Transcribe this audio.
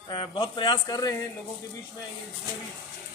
बहुत प्रयास कर रहे हैं लोगों के बीच में ये जितने भी।